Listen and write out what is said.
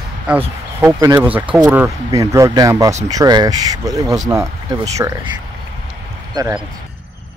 I was hoping it was a quarter being drugged down by some trash, but it was not. It was trash. That happens.